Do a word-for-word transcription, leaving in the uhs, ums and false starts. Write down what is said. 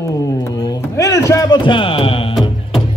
Intertribal time.